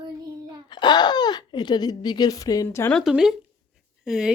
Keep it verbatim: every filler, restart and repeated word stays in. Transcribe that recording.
আহ, এটা ঋত্বিকের ফ্রেন্ড, জানো তুমি? এই।